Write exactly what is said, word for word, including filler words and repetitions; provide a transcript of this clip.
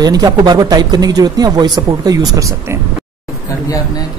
यानी कि आपको बार बार टाइप करने की जरूरत नहीं, आप वॉइस सपोर्ट का यूज कर सकते हैं। कर दिया आपने।